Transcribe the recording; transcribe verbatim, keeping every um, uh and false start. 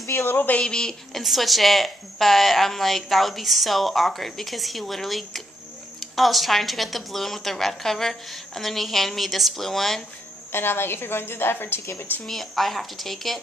Be a little baby and switch it, but I'm like, that would be so awkward because he literally, I was trying to get the blue one with the red cover, and then he handed me this blue one, and I'm like, if you're going through the effort to give it to me, I have to take it.